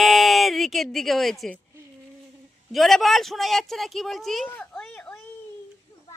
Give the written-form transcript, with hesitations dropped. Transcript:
রিকের দিকে হয়েছে। জোরে বল, শোনা যাচ্ছে না কি বলছি। ওই ওই।